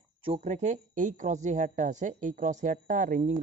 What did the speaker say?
চোখ রেখে এই ক্রস যে হেয়ারটা আছে, এই ক্রস হেয়ারটা রেঞ্জিং।